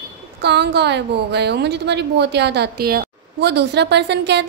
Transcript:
कहाँ गायब हो गए हो, मुझे तुम्हारी बहुत याद आती है। वो दूसरा पर्सन कहता